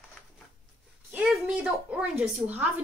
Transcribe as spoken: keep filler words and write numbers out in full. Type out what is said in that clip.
Give me the oranges you have in